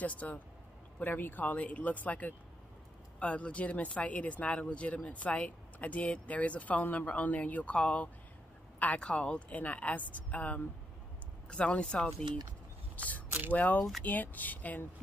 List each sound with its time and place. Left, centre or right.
0.0 s speech: left
12.9 s a sound: left
13.5 s speech: left